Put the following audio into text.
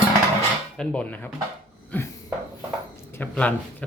ด้านบนนะครับ cap run.